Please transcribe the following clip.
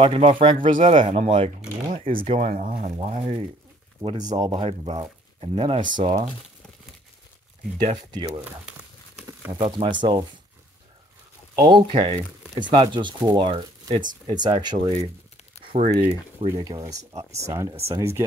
Talking about Frank Frazetta, and I'm like, what is going on? Why? What is all the hype about? And then I saw Deathdealer. I thought to myself, okay, it's not just cool art. It's actually pretty ridiculous. Sonny's